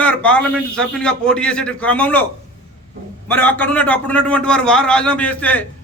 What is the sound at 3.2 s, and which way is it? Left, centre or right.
A man's voice, centre.